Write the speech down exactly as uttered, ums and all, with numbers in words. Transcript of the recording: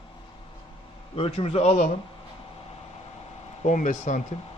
Ölçümüzü alalım. on beş santim.